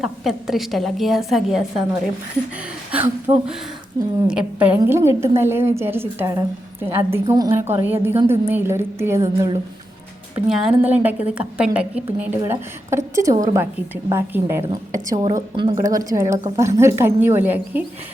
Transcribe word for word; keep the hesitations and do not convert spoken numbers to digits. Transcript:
കപ്പ അത്ര ഇഷ്ടമല്ല, ഗ്യാസാ ഗ്യാസാന്ന് പറയും. അപ്പോൾ എപ്പോഴെങ്കിലും കിട്ടുന്നല്ലേ എന്ന് വിചാരിച്ചിട്ടാണ് അധികം അങ്ങനെ കുറേ അധികം തിന്നേയില്ല, ഒരു ഇത്തിരിയേ തിന്നുള്ളൂ. അപ്പം ഞാനിന്നലെ ഉണ്ടാക്കിയത് കപ്പ ഉണ്ടാക്കി, പിന്നെ അതിന്റെ കൂടെ കുറച്ച് ചോറ് ബാക്കിയിട്ട് ബാക്കിയുണ്ടായിരുന്നു. ആ ചോറ് ഒന്നും കൂടെ കുറച്ച് വെള്ളമൊക്കെ പാർന്ന് ഒരു കഞ്ഞി പോലെയാക്കി.